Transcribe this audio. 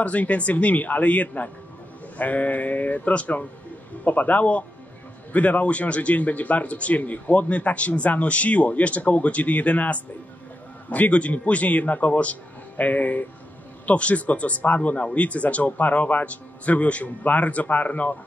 Bardzo intensywnymi, ale jednak troszkę popadało. Wydawało się, że dzień będzie bardzo przyjemnie chłodny. Tak się zanosiło jeszcze koło godziny 11. 2 godziny później jednakowoż to wszystko, co spadło na ulicy, zaczęło parować. Zrobiło się bardzo parno.